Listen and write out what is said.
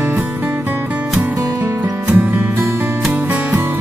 (no speech)